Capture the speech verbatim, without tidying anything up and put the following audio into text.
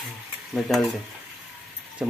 मैं डाल दे।